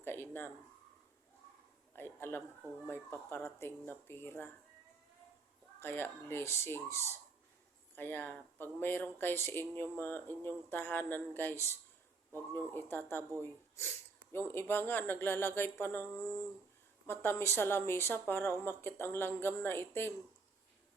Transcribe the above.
Kainan ay alam kong may paparating na pira o kaya blessings. Kaya pag mayroon kayo sa inyong tahanan guys, huwag niyong itataboy. Yung iba nga naglalagay pa ng matamis sa lamesa para umakyat ang langgam na itim.